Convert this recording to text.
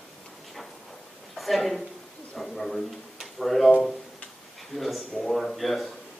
Second. Councilmember Fredo? Yes. Moore? Yes.